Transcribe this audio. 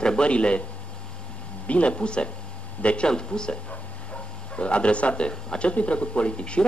Întrebările bine puse, decent puse, adresate acestui trecut politic și